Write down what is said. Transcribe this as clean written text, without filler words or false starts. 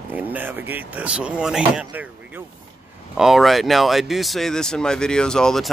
You can navigate this with one hand. There we go. All right, now I do say this in my videos all the time.